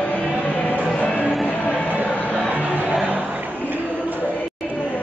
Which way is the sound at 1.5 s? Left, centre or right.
Left.